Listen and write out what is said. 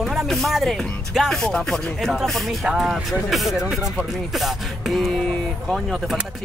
Honor a mi madre, gafo. Transformista. Era un transformista. Ah, tú diciendo que era un transformista. Y coño, te falta.